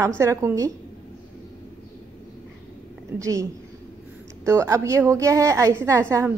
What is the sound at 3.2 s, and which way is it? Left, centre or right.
A woman's voice, centre.